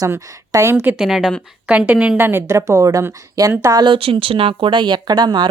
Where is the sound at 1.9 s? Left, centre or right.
Centre.